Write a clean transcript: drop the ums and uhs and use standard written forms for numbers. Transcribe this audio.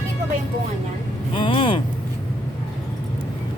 Hindi pa ba yung bunga niyan? Mm.